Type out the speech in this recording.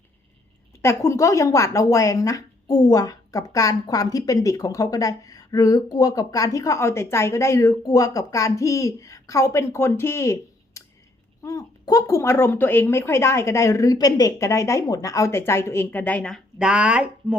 แต่คุณก็ยังหวาดระแวงนะ กลัวกับการความที่เป็นเด็กของเขาก็ได้ หรือกลัวกับการที่เขาเอาแต่ใจก็ได้ หรือกลัวกับการที่เขาเป็นคนที่ ควบคุมอารมณ์ตัวเองไม่ค่อยได้ก็ได้ หรือเป็นเด็กก็ได้ได้หมดนะ เอาแต่ใจตัวเองก็ได้นะ ได้หมด